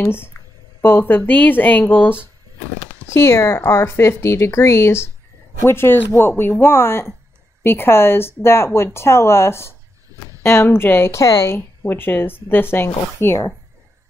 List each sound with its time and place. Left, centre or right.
0.0 s speech: left